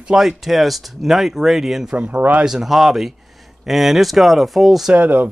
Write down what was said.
Flite Test Knight Radian from Horizon Hobby, and it's got a full set of